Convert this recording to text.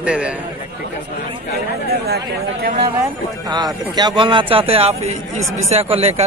दे रहे हैं। कैमरामैन। हाँ, तो क्या बोलना चाहते हैं आप इस विषय को लेकर?